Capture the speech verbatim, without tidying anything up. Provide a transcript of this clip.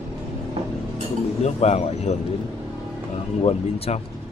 Không bị nước vào ảnh hưởng đến uh, nguồn bên trong.